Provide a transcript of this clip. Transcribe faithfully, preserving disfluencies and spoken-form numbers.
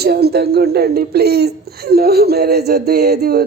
ప్రశాంతంగా ఉండండి please. Love marriage వద్దు, ఏది వద్దు.